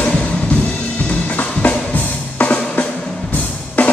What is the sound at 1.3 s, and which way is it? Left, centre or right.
Music, left.